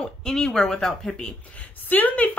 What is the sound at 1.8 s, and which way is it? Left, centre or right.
Speech, left.